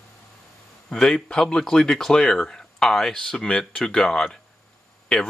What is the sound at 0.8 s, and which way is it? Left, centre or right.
Speech, centre.